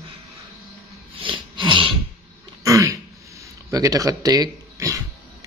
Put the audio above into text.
Baik, kita ketik.